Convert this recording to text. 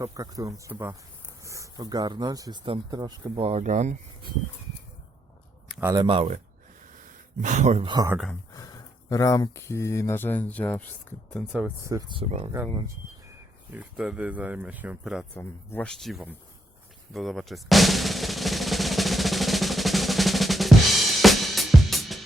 Szopka, którą trzeba ogarnąć. Jest tam troszkę bałagan, ale mały. Mały bałagan. Ramki, narzędzia, wszystko, ten cały syf trzeba ogarnąć i wtedy zajmę się pracą właściwą. Do zobaczenia.